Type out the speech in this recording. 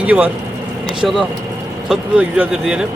Rengi var. İnşallah tadı da güzeldir diyelim.